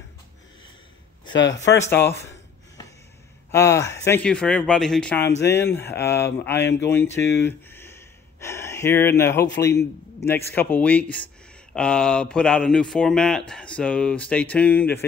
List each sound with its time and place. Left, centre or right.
1.3 s speech: left
1.6 s speech: centre
3.5 s speech: centre
7.3 s a sound: centre
10.2 s speech: centre